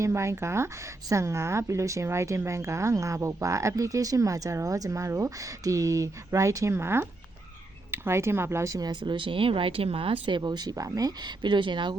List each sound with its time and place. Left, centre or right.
0.0 s speech: right
8.9 s speech: right
10.4 s speech: right
11.4 s speech: right